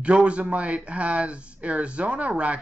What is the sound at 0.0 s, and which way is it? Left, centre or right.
A man's voice, centre.